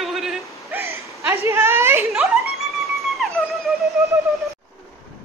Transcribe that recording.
Ashi, hi. No, no, no, no, no, no, no, no, no, no, no, no.